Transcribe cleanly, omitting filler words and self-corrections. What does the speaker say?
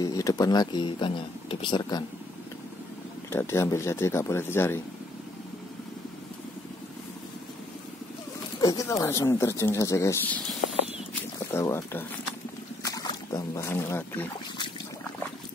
Dihidupkan lagi ikannya, dibesarkan, tidak diambil, jadi nggak boleh dicari. Oke, kita langsung terjun saja guys. Kita tahu ada tambahan lagi.